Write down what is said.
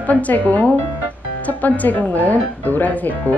첫 번째 공은 노란색 공.